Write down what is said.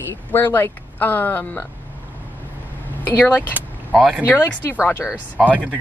Where like, you're like Steve Rogers. All I can think